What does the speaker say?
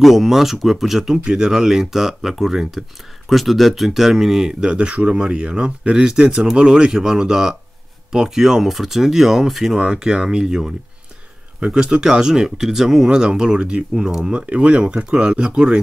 Gomma su cui è appoggiato un piede rallenta la corrente. Questo detto in termini da Sciura Maria, no? Le resistenze hanno valori che vanno da pochi ohm o frazioni di ohm fino anche a milioni. Ma in questo caso ne utilizziamo una da un valore di 1 ohm e vogliamo calcolare la corrente.